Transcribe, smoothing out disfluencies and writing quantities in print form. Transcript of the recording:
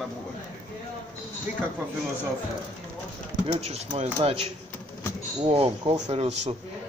Bubanj. Nikakva filozofija. Jučer smo je, znači, u ovom koferusu.